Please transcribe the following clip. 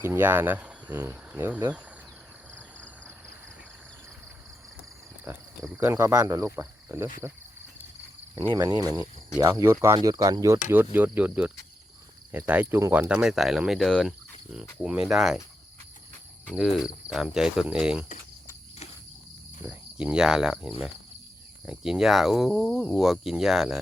กินหญ้านะ เดี๋ยวเดี๋ยว ไปเดี๋ยวเกินเข้าบ้านไปลูกไปไปเร็วเร็ว มานี่มานี่มานี่เดี๋ยวหยุดก่อนหยุดก่อนหยุดหยุดหยุดหยุดหยุด ให้สายจูงก่อนถ้าไม่ใส่เราไม่เดิน คุมไม่ได้ ดื้อตามใจตนเอง กินหญ้าแล้วเห็นไหม กินหญ้าโอ้วัวกินหญ้าเหรอ